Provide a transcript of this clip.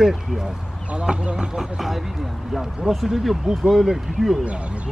Etti yani. Adam buranın komple sahibiydi yani. Yani burası dediğim bu böyle gidiyor yani.